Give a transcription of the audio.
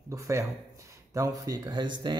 Do ferro. Então fica resistência.